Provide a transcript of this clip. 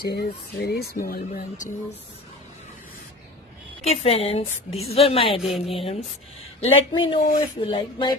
Very small branches. Okay friends, these were my adeniums. Let me know if you liked my